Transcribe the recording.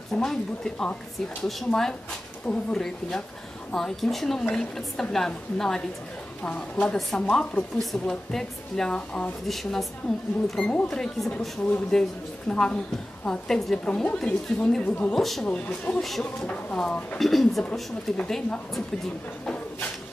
Які мають бути акції, хто що має поговорити, яким чином ми її представляємо. Навіть Лада сама прописувала текст для тоді, що у нас, ну, були промоутери, які запрошували людей в книгарню, текст для промоутерів, який вони виголошували для того, щоб запрошувати людей на цю подію.